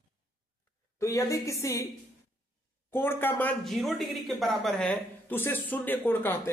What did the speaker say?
तो यदि किसी कोण का मान 0 डिग्री के बराबर है तो उसे शून्य कोण कहते